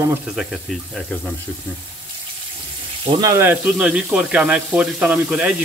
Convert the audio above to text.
Most ezeket így elkezdem sütni. Onnan lehet tudni, hogy mikor kell megfordítani, amikor egyik